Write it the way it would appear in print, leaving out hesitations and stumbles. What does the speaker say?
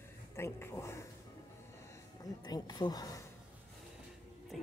Thankful. I'm thankful.